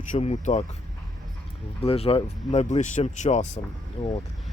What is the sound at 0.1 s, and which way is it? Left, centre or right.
Speech, left.